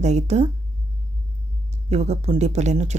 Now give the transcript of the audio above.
ಇದಾಗಿತ್ತು. ಇವಾಗ ಪುಂಡಿ ಪಲ್ಯನೂ.